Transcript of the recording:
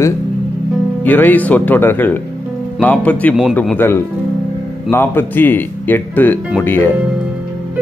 இறை சொற்றொடர்கள் 43 முதல் 48 முடிய.